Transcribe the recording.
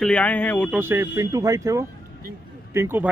के लिए आए हैं ऑटो से। पिंटू भाई थे वो, टिंकू भाई।